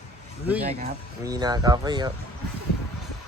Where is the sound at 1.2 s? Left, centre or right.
Centre.